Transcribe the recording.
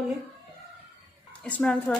इसमें थोड़ा।